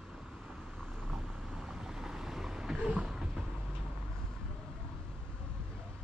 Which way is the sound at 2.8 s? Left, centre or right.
Right.